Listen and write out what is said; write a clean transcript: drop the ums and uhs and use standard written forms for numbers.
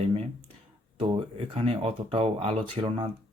টাইমে। তো এখানে অতটাও আলো ছিল না।